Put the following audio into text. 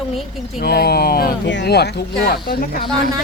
ตรงนี้จริง ๆ เลย อ๋อทุกงวดทุกงวด ต้นมะขาม ตอนนั้น